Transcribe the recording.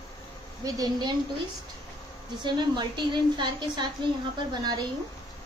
With Indian twist, जिसे मैं multigrain flower के साथ में यहाँ पर बना रही हूँ।